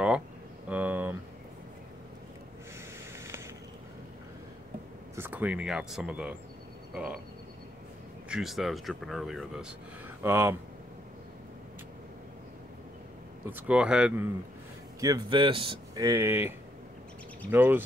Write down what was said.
Just cleaning out some of the juice that I was dripping earlier. This. Let's go ahead and give this a nose.